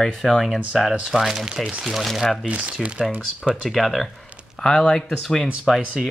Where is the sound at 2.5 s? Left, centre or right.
Right.